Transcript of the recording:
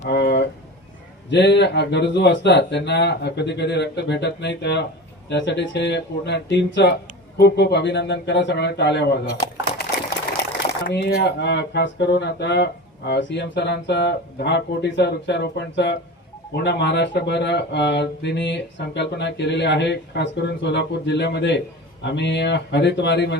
जे गरजू असतात त्यांना कधी कधी रक्त भेटत नाही, त्यासाठीच हे पूर्ण टीमचं खूप खूप अभिनंदन करा. सगळ्या टाळ्या वाजा. आम्ही खास करून आता सीएम सरांचा 10 कोटीचा वृक्षारोपणचा पूर्ण महाराष्ट्रभर त्यांनी संकल्पना केलेली आहे. खास करून सोलापूर जिल्ह्यामध्ये आम्ही हरितवारी.